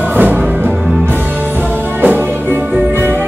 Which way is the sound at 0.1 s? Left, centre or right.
Right.